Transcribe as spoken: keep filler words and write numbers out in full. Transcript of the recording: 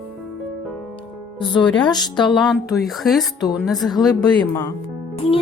Зоря ж таланту й хисту незглибима.